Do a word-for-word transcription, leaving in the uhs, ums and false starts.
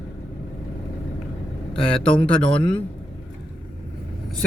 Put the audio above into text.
แต่ตรงถนน